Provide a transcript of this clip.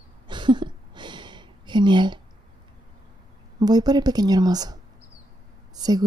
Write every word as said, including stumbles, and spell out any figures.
Genial. Voy por el pequeño hermoso. Seguro.